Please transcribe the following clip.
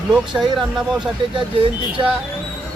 लोकशाहीर अण्णाभाऊ साठेच्या जयंतीच्या.